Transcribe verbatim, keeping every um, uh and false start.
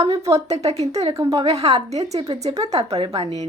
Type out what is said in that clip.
আমি প্রত্যেকটা কিন্তু এরকমভাবে হাত দিয়ে চেপে চেপে তারপরে বানিয়ে।